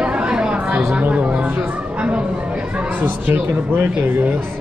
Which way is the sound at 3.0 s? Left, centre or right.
Right.